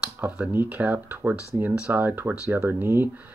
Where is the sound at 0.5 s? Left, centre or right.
Right.